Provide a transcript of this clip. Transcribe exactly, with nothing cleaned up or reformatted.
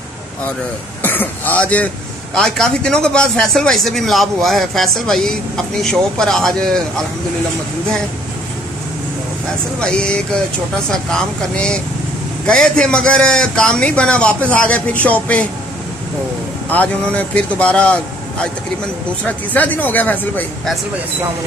और आज आज काफ़ी दिनों के बाद फैसल भाई से भी मिलाप हुआ है। फैसल भाई अपनी शॉप पर आज अल्हम्दुलिल्लाह मौजूद हैं। तो फैसल भाई एक छोटा सा काम करने गए थे मगर काम नहीं बना, वापस आ गए फिर शॉप पे। तो आज उन्होंने फिर दोबारा, आज तकरीबन दूसरा तीसरा दिन हो गया। फैसल भाई फैसल भाई अस्सलाम।